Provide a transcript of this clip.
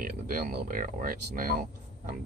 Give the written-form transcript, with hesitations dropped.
The download arrow, right? So now I'm